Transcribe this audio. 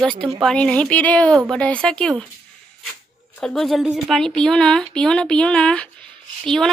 बस तुम पानी नहीं पी रहे हो, बट ऐसा क्यों? खरगोश जल्दी से पानी पियो ना, पियो ना, पियो ना, पियो ना।